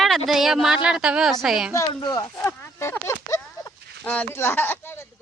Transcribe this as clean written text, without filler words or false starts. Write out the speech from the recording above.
మాట్లాడద్దు, మాట్లాడతావే వస్తాయి. అట్లా.